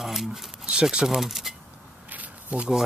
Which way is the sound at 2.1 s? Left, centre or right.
Right.